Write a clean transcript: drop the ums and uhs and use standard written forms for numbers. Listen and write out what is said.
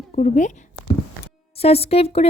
করবে, সাবস্ক্রাইব করে।